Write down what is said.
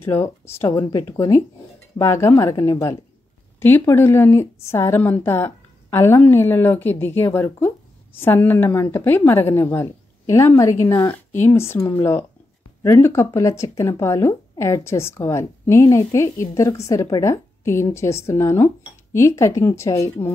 లో స్టవ్ను పెట్టుకొని బాగా మరగనివ్వాలి. టీ పొడిలోని సారమంతా అల్లం నీళ్ళలోకి దిగే వరకు సన్నని మంటపై మరగనివ్వాలి. ఇలా మరిగిన ఈ మిశ్రమంలో 2 కప్పుల చిక్కని పాలు యాడ్ చేసుకోవాలి. నేనైతే ఇద్దరికి సరిపడా టీని చేస్తున్నాను. ఈ కటింగ్ చాయ్.